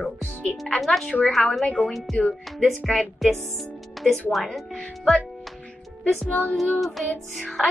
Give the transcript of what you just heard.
Rose. I'm not sure how am I going to describe this one, but the smell of it, I